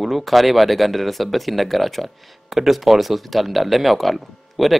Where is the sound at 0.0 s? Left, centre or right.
Centre.